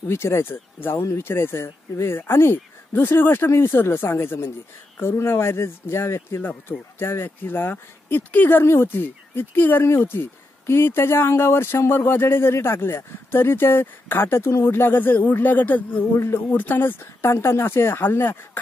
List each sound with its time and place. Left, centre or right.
0.1 s speech: left